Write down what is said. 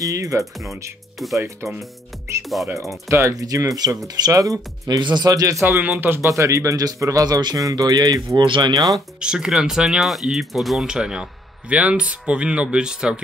I wepchnąć tutaj w tą szparę. O. Tak, jak widzimy, przewód wszedł. No i w zasadzie cały montaż baterii będzie sprowadzał się do jej włożenia, przykręcenia i podłączenia. Więc powinno być całkiem